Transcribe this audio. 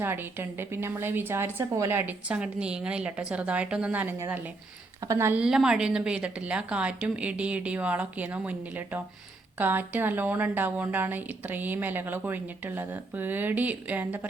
ചാടിയിട്ടുണ്ട്. പിന്നെ നമ്മൾ വിചാരിച്ച പോലെ അടിച്ചങ്ങോട്ട് നീങ്ങണില്ല കേട്ടോ, ചെറുതായിട്ടൊന്ന് നനഞ്ഞതല്ലേ. അപ്പം നല്ല മഴയൊന്നും പെയ്തിട്ടില്ല. കാറ്റും ഇടിവാളൊക്കെയായിരുന്നു മുന്നിൽ കേട്ടോ. കാറ്റ് നല്ലോണം ഉണ്ടാവുകൊണ്ടാണ് ഇത്രയും ഇലകൾ കൊഴിഞ്ഞിട്ടുള്ളത്. പേടി എന്താ പറയുക.